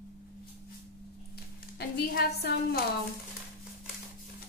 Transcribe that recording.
And we have some